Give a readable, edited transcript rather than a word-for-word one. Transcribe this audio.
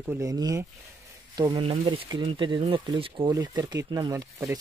को लेनी है तो मैं नंबर स्क्रीन पे दे दूँगा, प्लीज़ कॉल करके इतना मत परेशान।